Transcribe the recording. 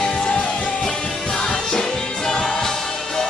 My chains are